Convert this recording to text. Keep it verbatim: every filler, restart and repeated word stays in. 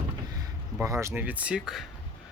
Багажний відсік.